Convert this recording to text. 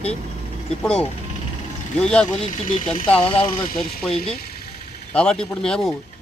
ఇప్పుడు యూరియా గురించి మీకు ఎంత అవగాహన ఉందో తెలిసిపోయింది. కాబట్టి ఇప్పుడు మేము